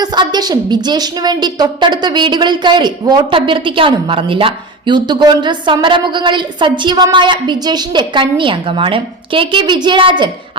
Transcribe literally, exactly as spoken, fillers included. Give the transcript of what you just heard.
അധ്യക്ഷൻ ബിജേഷിനു വേണ്ടി തൊട്ടടുത്ത വീടുകളിൽ കയറി വോട്ട് അഭ്യർത്ഥിക്കാനും മറന്നില്ല. യൂത്ത് കോൺഗ്രസ് സമരമുഖങ്ങളിൽ സജീവമായ ബിജേഷിന്റെ കന്നി അംഗമാണ്. K K Vijayarajan.